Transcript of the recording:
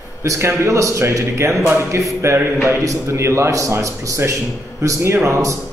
This can be illustrated again by the gift-bearing ladies of the near life-size procession, whose near arms